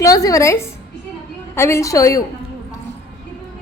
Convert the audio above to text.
Close your eyes. I will show you.